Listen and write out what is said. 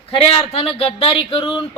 खऱ्या अर्थानं गद्दारी करून.